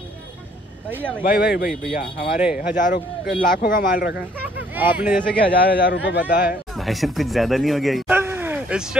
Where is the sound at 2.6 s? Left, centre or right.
Left.